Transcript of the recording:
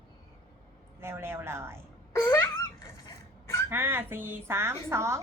เร็วๆเลย 5 4 3 2